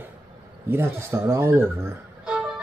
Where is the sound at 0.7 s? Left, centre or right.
Right.